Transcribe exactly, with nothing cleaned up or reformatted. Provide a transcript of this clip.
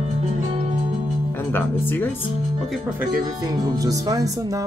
And done. Let's see, guys. Okay, perfect. Everything looks just fine. So now